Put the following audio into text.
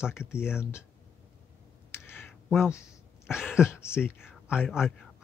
Stuck at the end. Well, see, I